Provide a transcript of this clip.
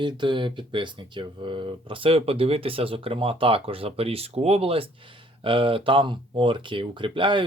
Від підписників. Просили подивитися, зокрема, також Запорізьку область. Там орки укріпляють.